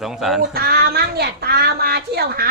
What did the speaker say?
สงสาร กูตามั้งเนี่ยตามาเที่ยวหา